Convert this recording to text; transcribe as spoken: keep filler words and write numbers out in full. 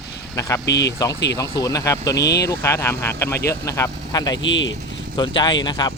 นะครับ บี สองสี่สองศูนย์ นะครับ ตัวนี้ลูกค้าถามหากันมาเยอะนะครับ ท่านใดที่สนใจนะครับ